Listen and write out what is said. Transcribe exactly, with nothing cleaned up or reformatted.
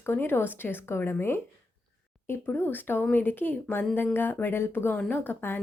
కొని రోస్ట్ చేసుకోవడమే. ఇప్పుడు స్టవ్ మీదకి మందంగా వెడల్పుగా ఉన్న ఒక ప్యాన్.